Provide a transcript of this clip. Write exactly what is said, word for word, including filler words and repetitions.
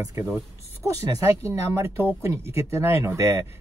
ですけど、少しね、最近ね、あんまり遠くに行けてないので、